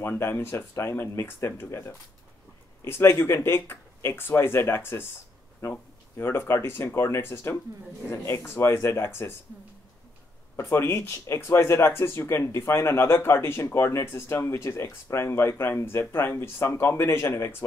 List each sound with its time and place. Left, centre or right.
0.0 s speech: left
10.5 s speech: left